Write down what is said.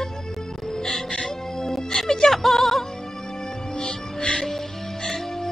ម្ចាស់បង។